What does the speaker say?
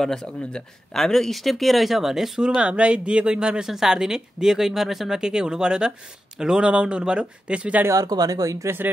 गर्न सक्नुहुन्छ। हाम्रो स्टेप के रहेछ भने सुरुमा हामीलाई दिएको इन्फर्मेसन सारिदिने। दिएको इन्फर्मेसनमा के के हुनु पर्यो त? लोन अमाउन्ट हुनु पर्यो, त्यस पछाडि अर्को भनेको इन्ट्रेस्ट रेट।